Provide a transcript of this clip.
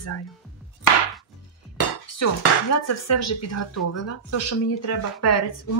Все, я це все вже підготовила. То, що мені треба, перець. У